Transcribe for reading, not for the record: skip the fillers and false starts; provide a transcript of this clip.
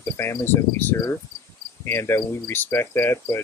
The families that we serve, and we respect that. But